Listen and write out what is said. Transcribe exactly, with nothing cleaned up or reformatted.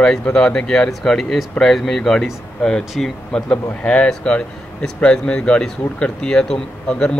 Price बता दें कि यार इस गाड़ी इस प्राइस में ये गाड़ी अच्छी मतलब है, इस गाड़ी इस प्राइस में गाड़ी सूट करती है। तो अगर।